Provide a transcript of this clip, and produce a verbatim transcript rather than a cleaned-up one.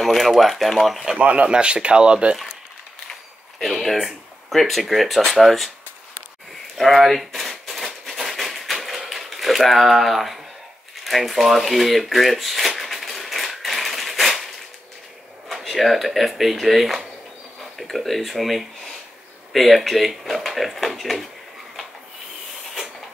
And we're gonna whack them on. It might not match the colour, but it'll do. Grips are grips, I suppose. Alrighty. Got the uh, Hang five gear grips. Shout out to F B G. They got these for me. B F G, not F B G.